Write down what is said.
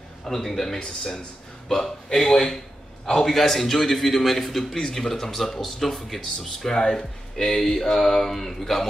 I don't think that makes a sense. But anyway, I hope you guys enjoyed the video, man. If you do, please give it a thumbs up. Also, don't forget to subscribe. Hey, we got more.